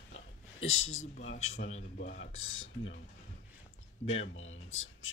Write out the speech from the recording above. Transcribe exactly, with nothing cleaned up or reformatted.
Uh, this is the box, front of the box, you know, bare bones.